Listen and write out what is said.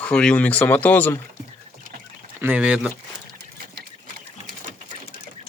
Хворів міксоматозом. Не видно.